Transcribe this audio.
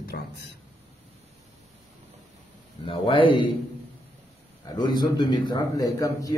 30. Na waye, à l'horizon 2030, na ika mkia.